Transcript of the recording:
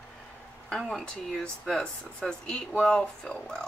I want to use this. It says, eat well, feel well.